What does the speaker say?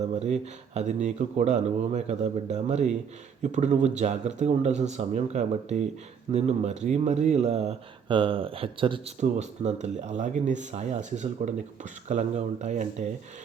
మరి అది నీకు కూడా అనుభవమే కదా బిడ్డ. మరి ఇప్పుడు నువ్వు జాగ్రత్తగా ఉండాల్సిన సమయం కాబట్టి నిన్ను మరీ మరీ ఇలా హెచ్చరిస్తూ వస్తున్నాను తల్లి. అలాగే నీ సాయి ఆశీస్సులు కూడా నీకు పుష్కలంగా ఉంటాయి. అంటే.